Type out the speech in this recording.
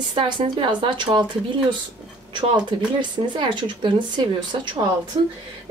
İsterseniz biraz daha çoğaltabilirsiniz. Eğer çocuklarınız seviyorsa çoğaltın.